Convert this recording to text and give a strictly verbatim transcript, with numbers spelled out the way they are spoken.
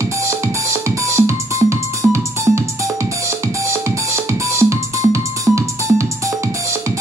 (no speech)